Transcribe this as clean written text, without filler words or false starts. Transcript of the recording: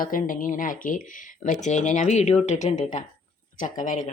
ഒക്കെ ഉണ്ടെങ്കിൽ ഇങ്ങനെ ആക്കി വെച്ച് കഴിഞ്ഞാൽ, ഞാൻ വീഡിയോ ഇട്ടിട്ടുണ്ട് കേട്ടോ ചക്ക വരകണ.